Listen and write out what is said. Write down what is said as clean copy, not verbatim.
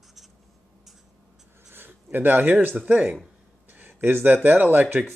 And now here's the thing, is that that electric